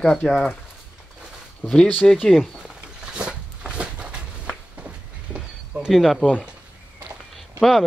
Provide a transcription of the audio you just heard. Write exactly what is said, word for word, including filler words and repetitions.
Κάποια βρύση εκεί. Τι να πω. Πάμε.